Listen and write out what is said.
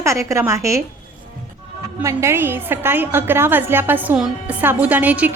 कार्यक्रम आहे. मंडळी, सकाळी 11 वाजल्यापासून साबुदाण्याची.